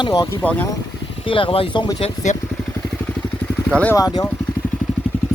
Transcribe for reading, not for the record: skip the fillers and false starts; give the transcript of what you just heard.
ออกคลิปบอกหยัง ที่แรกก็ว่าสิส่งไปเช็คเสร็จ ก็เลยว่าเดี๋ยว